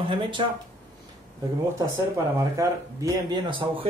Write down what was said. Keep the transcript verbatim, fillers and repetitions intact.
De mecha, lo que me gusta hacer para marcar bien bien los agujeros.